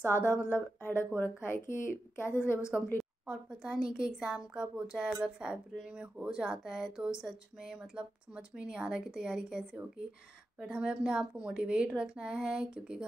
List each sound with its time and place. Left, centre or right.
0.0 s a woman's voice: left
3.3 s speech: centre
10.7 s speech: centre